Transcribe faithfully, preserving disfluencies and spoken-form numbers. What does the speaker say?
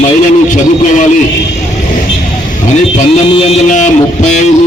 మహిళలు చదువుకోవాలి అని పంతొమ్మిది వందల ముప్పై ఐదు.